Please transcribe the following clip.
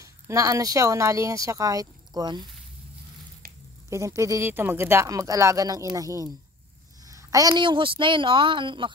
Na ano siya, oh, nalingas siya kahit kuan. Pwede dito mag-alaga ng inahin. Ay, ano yung hose na yun, oh?